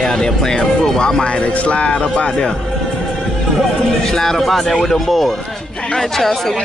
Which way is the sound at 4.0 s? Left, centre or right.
Centre.